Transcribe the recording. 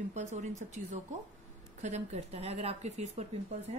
Pimples और इन सब चीज़ों को ख़त्म करता है। अगर आपके फेस पर पिंपल्स हैं।